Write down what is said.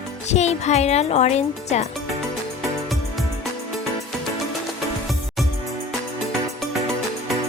সেই viral orange চা।